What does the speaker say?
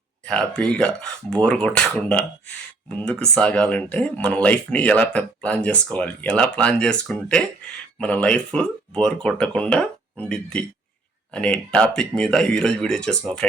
హ్యాపీగా బోర్ కొట్టకుండా ముందుకు సాగాలంటే మన లైఫ్ని ఎలా ప్లాన్ చేసుకోవాలి, ఎలా ప్లాన్ చేసుకుంటే మన లైఫ్ బోర్ కొట్టకుండా ఉండిద్ది అనే టాపిక్ మీద ఈరోజు వీడియో చేస్తున్నాం.